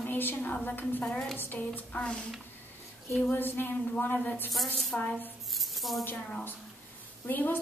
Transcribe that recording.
Formation of the Confederate States Army, he was named one of its first five full generals. Lee was